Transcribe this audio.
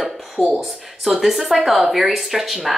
Pulz. So this is like a very stretchy mat.